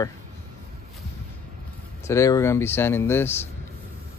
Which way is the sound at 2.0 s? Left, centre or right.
Centre.